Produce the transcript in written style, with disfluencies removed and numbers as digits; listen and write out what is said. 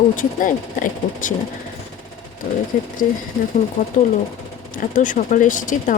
উচিত নয়, তাই করছি না। তো এক্ষেত্রে দেখুন কত লোক, এত সকালে এসেছি তাও।